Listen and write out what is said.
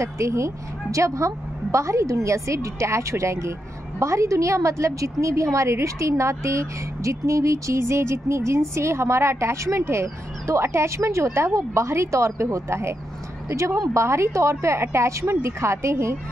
सकते हैं जब हम बाहरी दुनिया से डिटैच हो जाएंगे। बाहरी दुनिया मतलब जितनी भी हमारे रिश्ते नाते, जितनी भी चीज़ें, जितनी जिनसे हमारा अटैचमेंट है, तो अटैचमेंट जो होता है वो बाहरी तौर पे होता है। तो जब हम बाहरी तौर पे अटैचमेंट दिखाते हैं।